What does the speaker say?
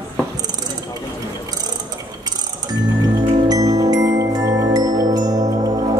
(no speech)